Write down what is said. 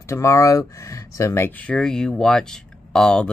Tomorrow, so make sure you watch all the